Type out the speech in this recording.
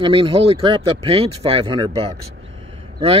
I mean, holy crap, the paint's 500 bucks, right?